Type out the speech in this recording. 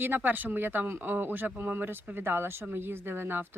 І на першому я там уже, по-моєму, розповідала, що ми їздили на